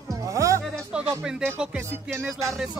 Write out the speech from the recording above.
Ajá. Eres todo pendejo que si tienes la razón.